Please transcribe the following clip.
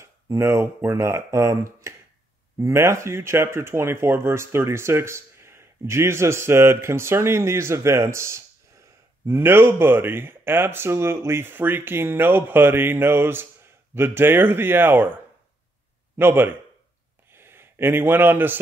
No, we're not. Matthew chapter 24, verse 36, Jesus said, concerning these events, nobody, absolutely freaking nobody knows the day or the hour. Nobody. And he went on to